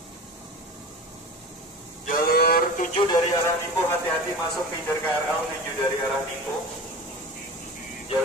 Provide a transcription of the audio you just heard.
Jalur 7 dari arah Dipo, hati-hati masuk feeder KRL 7 dari arah Dipo.